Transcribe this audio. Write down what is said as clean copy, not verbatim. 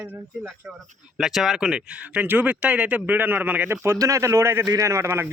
నుంచి 1,00,000 వరకు. 1,00,000 వరకు ఉంది. నేను చూపిస్తా. ఇదైతే బ్రీడ్ అనమాట. మనకైతే పొద్దున అయితే లోడ్ అయితే దిగినాయి అనమాట మనకి.